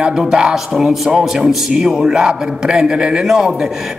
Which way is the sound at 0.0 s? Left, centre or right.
Centre.